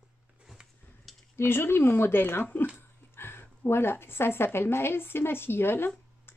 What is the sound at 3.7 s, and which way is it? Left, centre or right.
Speech, left.